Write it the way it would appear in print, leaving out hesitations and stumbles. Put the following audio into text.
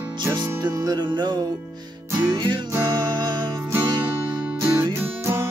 Just a little note. Do you love me? Do you want?